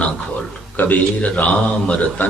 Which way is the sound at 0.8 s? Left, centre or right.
Left.